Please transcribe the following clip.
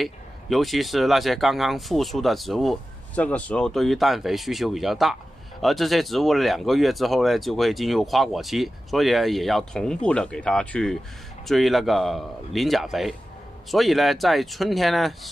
尤其是那些刚刚复苏的植物，这个时候对于氮肥需求比较大。而这些植物呢，2个月之后呢，就会进入花果期，所以也要同步的给它去追那个磷钾肥。所以呢，在春天呢。